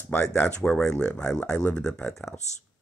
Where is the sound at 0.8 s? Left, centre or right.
Centre.